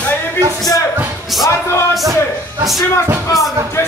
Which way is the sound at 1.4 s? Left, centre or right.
Left.